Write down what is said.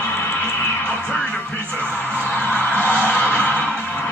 I'll tear you to pieces!